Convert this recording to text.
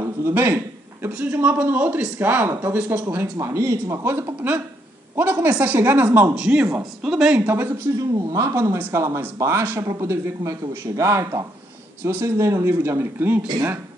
Tudo bem? Eu preciso de um mapa numa outra escala, talvez com as correntes marítimas, uma coisa, né? Quando eu começar a chegar nas Maldivas, tudo bem, talvez eu precise de um mapa numa escala mais baixa para poder ver como é que eu vou chegar e tal. Se vocês lerem o livro de Amyr Klink, né?